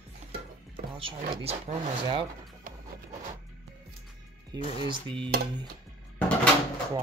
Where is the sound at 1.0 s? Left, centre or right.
Right.